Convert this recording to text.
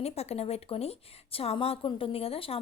పక్కన పెట్టుకొని చామాకు ఉంటుంది కదా,